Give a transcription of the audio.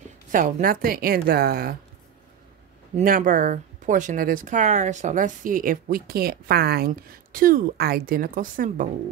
So nothing in the number portion of this card. So let's see if we can't find two identical symbols.